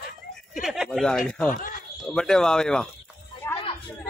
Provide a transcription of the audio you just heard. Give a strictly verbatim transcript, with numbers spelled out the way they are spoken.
मजा आ गया बटे, वाह भाई वाह।